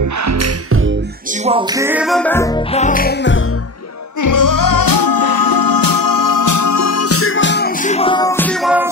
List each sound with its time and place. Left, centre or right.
0.0 s music: right
1.4 s music: centre; by 3.4 s left
4.2 s music: left; by 8.9 s centre